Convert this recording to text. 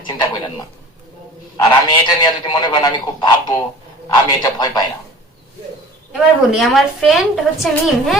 চিন্তা করেন না। আর আমি এটা নিয়ে যদি মনে করেন আমি খুব ভাববো, আমি এটা ভয় পাই না। এবার বলি, আমার ফ্রেন্ড হচ্ছে মিম, হ্যাঁ।